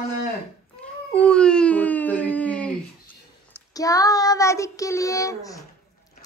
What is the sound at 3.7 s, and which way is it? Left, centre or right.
Child singing, centre.